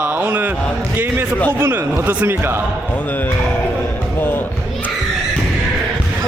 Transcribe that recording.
오늘 게임에서 포부는 어떻습니까? 오늘 뭐.